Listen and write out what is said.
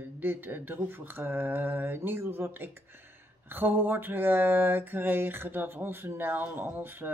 Dit droevige nieuws wat ik gehoord kreeg, dat onze Nel, onze